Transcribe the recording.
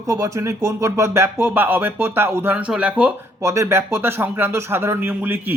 বচনে কোন কোন পদ ব্যাপ্য বা অব্যাপ্য তা উদাহরণসহ লেখো। পদের ব্যাপ্যতা সংক্রান্ত সাধারণ নিয়মগুলি কি?